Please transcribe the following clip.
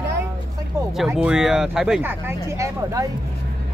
Chợ Bùi Thái Bình. Cả các anh chị em ở đây.